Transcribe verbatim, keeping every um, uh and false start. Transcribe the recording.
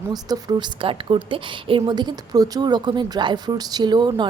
সমস্ত ফ্রুটস কাট করতে। এর মধ্যে কিন্তু প্রচুর রকমের ড্রাই ফ্রুটস ছিল।